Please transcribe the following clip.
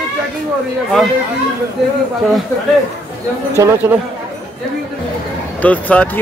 Checking हो रही है। हाँ। चलो चलो चलो। तो साथियों।